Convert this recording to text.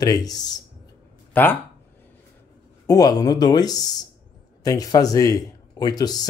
3, tá? O aluno 2 tem que fazer 800.